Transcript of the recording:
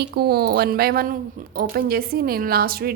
మీకు one by one open చేసి నేను లాస్ట్.